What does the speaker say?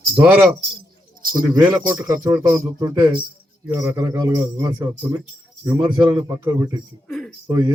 ద్వారా కొన్ని వేల కోట్లు ఖర్చు పెడతామని చూస్తుంటే ఇక రకరకాలుగా విమర్శలు వస్తున్నాయి. విమర్శలను పక్కకు పెట్టించి సో.